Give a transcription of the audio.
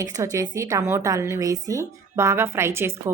Next వచ్చేసి టమోటాలను వేసి బాగా ఫ్రై చేసుకోవాలి.